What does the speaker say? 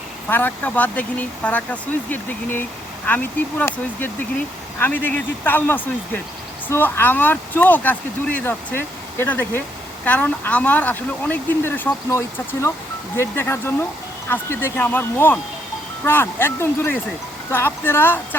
ফারাক্কা বাঁধ দেখিনি, Farakka switch gate দেখিনি, আমি ত্রিপুরা সুইচ গেট দেখিনি, আমি দেখেছি তালমা switch gate. So আমার চোখ আজকে জুড়িয়ে যাচ্ছে এটা দেখে, কারণ আমার আসলে অনেক দিন ধরে স্বপ্ন ইচ্ছা ছিল গেট দেখার জন্য। আজকে দেখে আমার মন প্রাণ একদম জুড়ে গেছে। তো আপনারা।